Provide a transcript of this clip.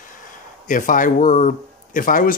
If I was